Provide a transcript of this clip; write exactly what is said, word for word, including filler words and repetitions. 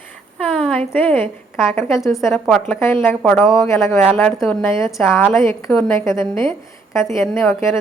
అయితే కాకరకాయలు చూసారా, పొట్లకాయలు లాగా పొడవుగా ఎలాగ వేలాడుతూ ఉన్నాయో, చాలా ఎక్కువ ఉన్నాయి కదండి. కాకపోతే ఇవన్నీ ఒకే రోజు.